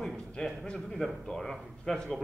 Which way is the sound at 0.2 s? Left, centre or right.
Centre.